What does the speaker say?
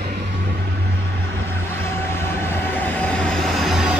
(no speech)